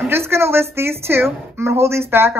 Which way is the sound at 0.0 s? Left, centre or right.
Right.